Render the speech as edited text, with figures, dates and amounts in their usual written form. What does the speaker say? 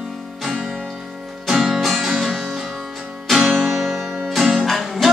I know.